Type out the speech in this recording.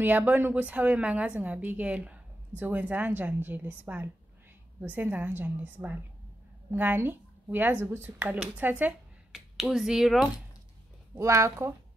Uyabona ukuthi hawe mangaze ngabikelwa, ngizokwenza kanjani nje lesibalo? Ngizosenza kanjani lesibalo? Mngani, uyazi ukuthi uqale uthathe u-0 wakho.